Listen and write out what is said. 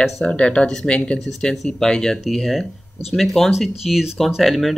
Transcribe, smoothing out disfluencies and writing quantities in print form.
ऐसा डाटा जिसमें इनकंसिस्टेंसी पाई जाती है उसमें कौन सी चीज़, कौन सा एलिमेंट।